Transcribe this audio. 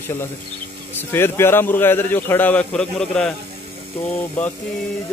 माशाल्लाह से सफ़ेद प्यारा मुर्गा इधर जो खड़ा हुआ है, खुरक मुरक रहा है। तो बाकी।